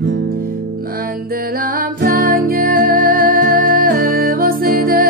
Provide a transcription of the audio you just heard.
من دلم تنگه واسه.